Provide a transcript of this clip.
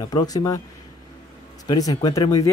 La próxima. Espero que se encuentren muy bien.